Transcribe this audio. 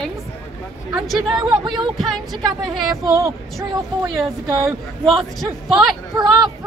And you know what we all came together here for 3 or 4 years ago was to fight for our